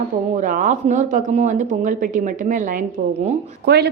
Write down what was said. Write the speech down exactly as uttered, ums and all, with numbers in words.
போகும். ஒரு of an hour பக்கமும் வந்து பொங்கல் பெட்டி மட்டுமே லைன் போகும். கோயிலுக்கு.